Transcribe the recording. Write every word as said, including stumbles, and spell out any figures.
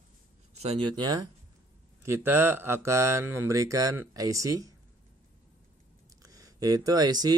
Selanjutnya kita akan memberikan I C, yaitu I C.